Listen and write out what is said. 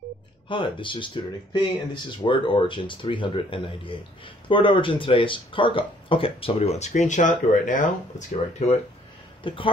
Hi, this is Tutor Nick P, and this is Word Origins 398. The word origin today is cargo. Okay, somebody wants a screenshot, do it right now. Let's get right to it. The